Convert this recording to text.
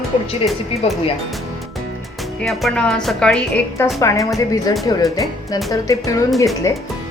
पुढची रेसिपी बघूया. हे आपण सकाळी 1 तास पाण्यामध्ये भिजत ठेवले होते, नंतर ते पिळून घेतले.